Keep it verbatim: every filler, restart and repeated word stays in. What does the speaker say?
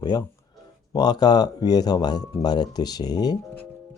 고요. 뭐 아까 위에서 말, 말했듯이.